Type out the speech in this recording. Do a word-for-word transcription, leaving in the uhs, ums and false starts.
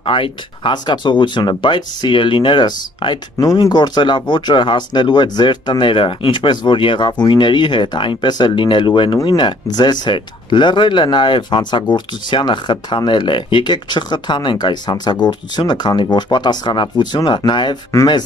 այդ հասկացողությունը, բայց սիրելիներս, այդ նույն գործելաոճը հասնելու է ձեր տները, ինչպես որ եղավ հույների հետ, այնպես էլ լինելու է նույնը ձեզ հետ։ Լռելը նաև հանցագործությանը խթանել է։ Եկեք չխթանենք այս հանցագործությունը, քանի որ պատասխանատվությունը նաև մեզ։